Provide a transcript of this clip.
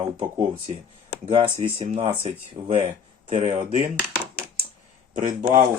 Упаковці ГАЗ 18В-1. Придбав.